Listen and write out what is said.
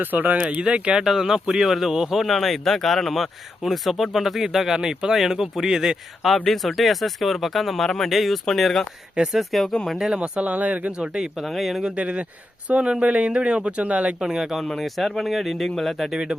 சொல்கிறாங்க. இதை கேட்டதும் தான் புரிய வருது, ஓஹோ நானா இதுதான் காரணமா, உனக்கு சப்போர்ட் பண்ணுறதுக்கு இதுதான் காரணம், இப்போ தான் எனக்கும் புரியுது அப்படின்னு சொல்லிட்டு எஸ்எஸ்கே ஒரு பக்கம் அந்த மரமண்டையை யூஸ் பண்ணியிருக்கான். எஸ்எஸ்கேவுக்கு மண்டையில் மசாலாலாம் இருக்குன்னு சொல்லிட்டு இப்போ தாங்க எனக்கும் தெரியுது. ஸோ நண்பர்களே, இந்த வீடியோ பிடிச்சிருந்தா லைக் பண்ணுங்கள், கமெண்ட் பண்ணுங்கள், ஷேர் பண்ணுங்கள், டிண்டிங் பெல்லை தட்டி விட்டு.